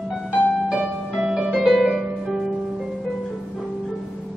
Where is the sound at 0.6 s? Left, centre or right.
Centre.